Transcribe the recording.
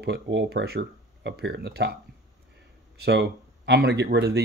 Put oil pressure up here in the top. So I'm going to get rid of these.